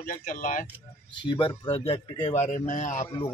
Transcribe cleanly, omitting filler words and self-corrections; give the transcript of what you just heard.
Project चल रहा है। सीवर प्रोजेक्ट के बारे में आप लोगों।